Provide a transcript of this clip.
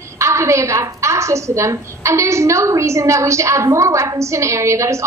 after they have access to them, and there's no reason that we should add more weapons to an area that is